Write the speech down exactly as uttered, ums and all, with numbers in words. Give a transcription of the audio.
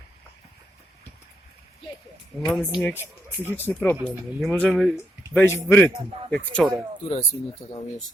No mamy z nim jakiś psychiczny problem. No nie możemy wejść w rytm, jak wczoraj. Która jest minuta tam już?